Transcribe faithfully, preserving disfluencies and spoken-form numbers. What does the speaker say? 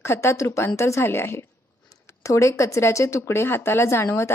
खतात रूपांतर झाले आहे. थोडे कचऱ्याचे तुकडे हाताला जाणवत.